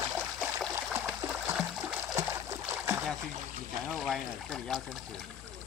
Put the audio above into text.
压下去，你脚又歪了，这里要伸直。